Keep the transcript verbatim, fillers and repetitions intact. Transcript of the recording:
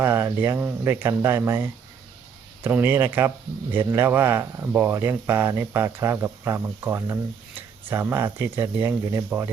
ว่าเลี้ยงด้วยกันได้ไหม ตรงนี้นะครับเห็นแล้วว่าบ่อเลี้ยงปลานี้ปลาคราฟกับปลามังกรนั้น สามารถที่จะเลี้ยงอยู่ในบ่อ